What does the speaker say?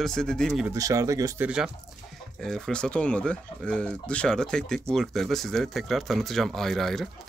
Size dediğim gibi dışarıda göstereceğim. Fırsat olmadı. Dışarıda tek tek bu ırkları da sizlere tekrar tanıtacağım ayrı ayrı.